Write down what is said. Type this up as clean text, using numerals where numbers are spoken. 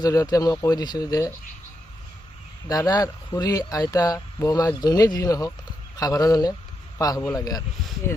জৰিয়তে মই কৈ দিছোঁ যে দাদা, খুৰী, আইতা, বৰমা যোনে যি নহওক, সাৱধানে পাৰ হ'ব লাগে। আৰু।